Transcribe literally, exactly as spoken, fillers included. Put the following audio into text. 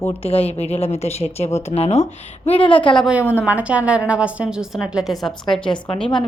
పూర్తిగా ఈ వీడియోలో మీతో షేర్ చేయబోతున్నాను. వీడియోలోకి వెళ్ళబోయే ముందు మన ఛానల్ ఎవరైనా ఫస్ట్ టైం చూస్తున్నట్లయితే సబ్స్క్రైబ్ చేసుకోండి. మన